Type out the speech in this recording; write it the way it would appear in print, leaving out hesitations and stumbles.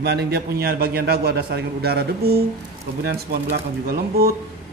Dibanding dia punya bagian dagu ada saringan udara debu, kemudian spon belakang juga lembut.